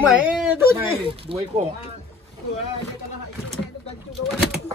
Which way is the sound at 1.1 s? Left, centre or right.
Centre.